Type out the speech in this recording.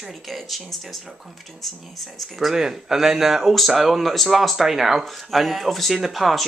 Really good. She instills a lot of confidence in you, so it's good. Brilliant. And then also, it's the last day now, and obviously in the past